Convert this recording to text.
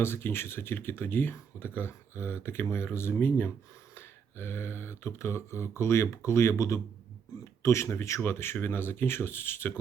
Закінчиться тільки тоді, таке моє розуміння. Тобто, коли я буду точно відчувати, що війна закінчилась, це